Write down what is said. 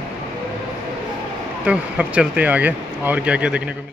तो अब चलते हैं आगे और क्या क्या देखने को मिलता।